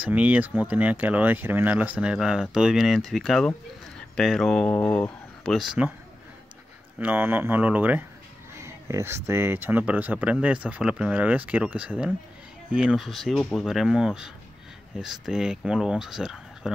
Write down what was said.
Semillas, como tenía que a la hora de germinarlas tener todo bien identificado, pero pues no lo logré. Echando a perder se aprende. Esta fue la primera vez, quiero que se den, y en lo sucesivo pues veremos cómo lo vamos a hacer.